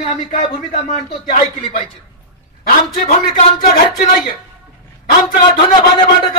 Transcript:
आम्ही काय भूमिका मांडतो ते ऐकली पाहिजे. आमची भूमिका आमच्या घरची नाहीये. आमचं काय धुण्या पाण्या भांड.